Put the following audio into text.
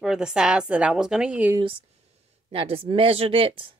For the size that I was going to use. And I just measured it.